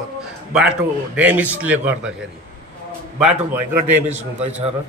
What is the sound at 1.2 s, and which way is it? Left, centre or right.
Speech, centre.